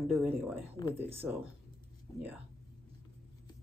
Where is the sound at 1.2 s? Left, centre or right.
Centre.